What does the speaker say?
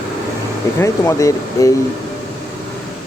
এখানেই তোমাদের এই।